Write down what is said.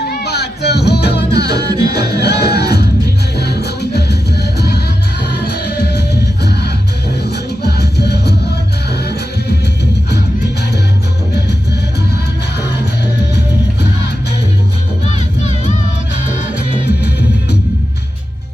बाच होणार.